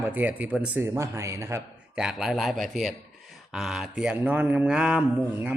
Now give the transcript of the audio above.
ประเทศที่เพิ่นซื้อมาให้นะครับ จากหลายๆประเทศ เตียงนอนงามๆ มุ้ง